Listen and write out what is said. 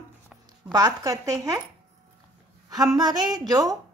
बात करते हैं हमारे जो।